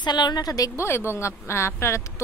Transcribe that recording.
সালোয়ার ওড়নাটা দেখবো এবং আপনারা।